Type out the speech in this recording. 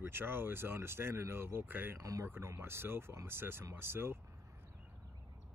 With y'all, it's an understanding of, okay, I'm working on myself, I'm assessing myself.